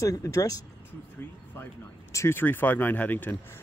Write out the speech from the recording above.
Address? 2359. 2359 Haddington.